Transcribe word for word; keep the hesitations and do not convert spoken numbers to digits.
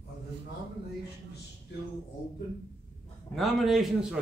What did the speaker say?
Are the nominations still open? Nominations are